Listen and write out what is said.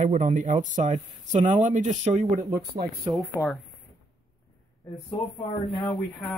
Plywood on the outside. So now let me just show you what it looks like so far. And so far now we have